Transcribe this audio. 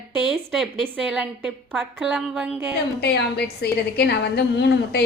டேஸ்ட்டை எப்படி செய்யலான்ட்டு பார்க்கலாம் வாங்க. முட்டை ஆம்லேட் செய்கிறதுக்கு நான் வந்து 3 முட்டை.